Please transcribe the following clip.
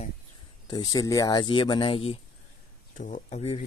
तो इसीलिए आज ये बनाएगी। तो अभी।